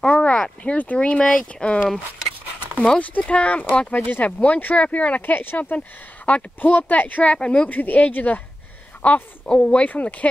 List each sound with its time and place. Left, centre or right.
0.0 s speech: centre
3.0 s speech: centre